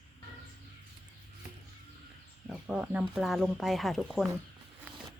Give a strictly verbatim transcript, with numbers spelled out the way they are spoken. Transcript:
แล้วก็นำปลาลงไปค่ะทุกคน